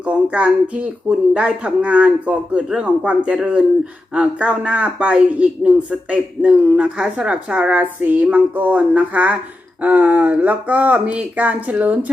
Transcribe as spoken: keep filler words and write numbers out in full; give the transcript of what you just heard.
ของการที่คุณได้ทำงานก่อเกิดเรื่องของความเจริญเอ่อก้าวหน้าไปอีกหนึ่ง step หนึ่งนะคะสำหรับชาวราศีมังกรนะคะเอ่อแล้วก็มีการเฉลิม